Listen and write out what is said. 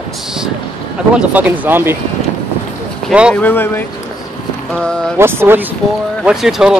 Everyone's a fucking zombie. Okay, well, wait. 44. What's your total?